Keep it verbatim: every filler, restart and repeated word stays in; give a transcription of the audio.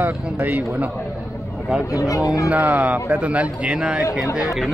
Y bueno, acá tenemos una peatonal llena de gente.